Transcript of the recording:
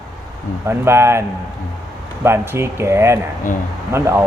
ฝันว่าบ้านชีแก่น่ะ มันเอา